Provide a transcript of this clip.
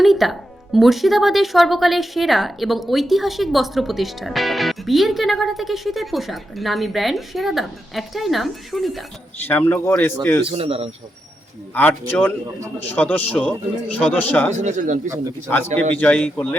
সুনিতা মুর্শিদাবাদের সর্বকালের সেরা এবং ঐতিহাসিক বস্ত্র প্রতিষ্ঠান। বিয়ের কেনাকাটা থেকে শীতের পোশাক, নামি ব্র্যান্ড, সেরা দাম, একটাই নাম সুনিতা। শ্যামনগর এসকেএস 8 জন সদস্য সদস্যা আজকে বিজয়ী করলেন।